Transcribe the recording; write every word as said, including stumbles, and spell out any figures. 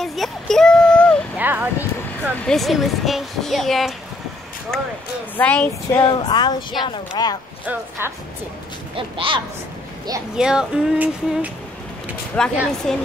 Yeah, cute. Y'all need to come. Let's see what's in here. Zane so I was trying to rap. On top of it and bounce. Yeah. Yeah. Mm-hmm. Rocking this in.